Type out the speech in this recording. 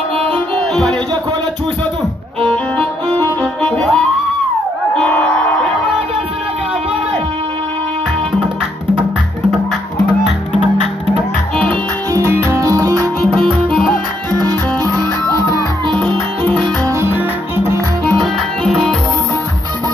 Bareeja koolachuu isatu.